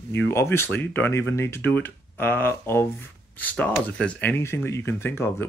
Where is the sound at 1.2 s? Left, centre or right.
Left.